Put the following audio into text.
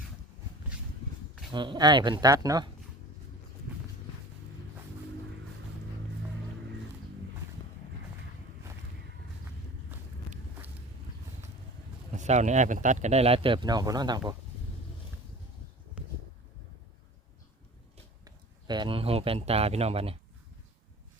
ให้อ้ายเพิ่นตัดเนาะ เช้านี้อ้ายเพิ่นตัดก็ได้หลายเติบพี่น้อง พุ่นเนาะ ทางพุ่น แปนหูแปนตาพี่น้องบัดนี้